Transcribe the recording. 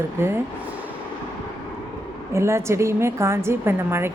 இருக்குது. எல்லா செடியுமே காஞ்சி இப்போ இந்த மழைக்கு.